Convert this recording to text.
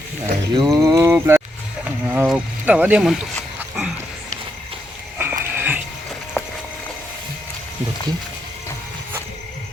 અયો પેલા દવા દે મન તો. દોસ્તી.